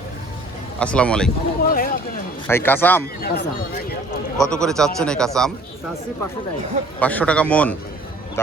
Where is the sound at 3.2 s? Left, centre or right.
Left.